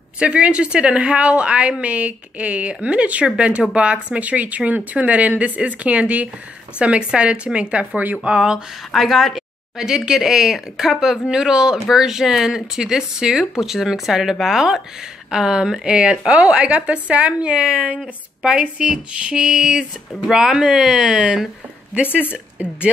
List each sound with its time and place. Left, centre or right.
0.2 s a woman's voice: right
9.0 s a woman's voice: centre
21.9 s a woman's voice: right